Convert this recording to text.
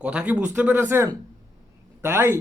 কথা কি বুঝতে পেরেছেন? তাই।